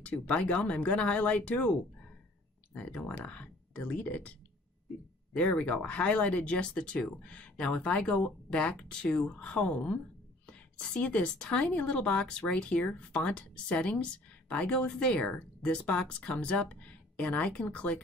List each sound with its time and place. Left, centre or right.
0.0 s a woman's voice: left
2.9 s a woman's voice: centre